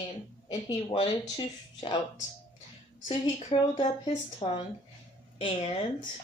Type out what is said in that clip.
And he wanted to shout. So he curled up his tongue and.